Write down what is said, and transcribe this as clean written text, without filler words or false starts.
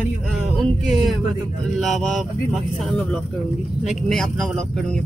उनके मतलब अलावा बाकी सारा मैं व्लॉग करूँगी, लाइक मैं अपना व्लॉग करूँगी।